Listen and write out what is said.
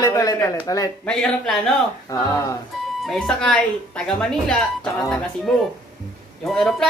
Ulit, ulit, ulit, ulit. May eroplano. Ah. May sakay, taga Manila, tsaka taga Cebu. Yung eroplano,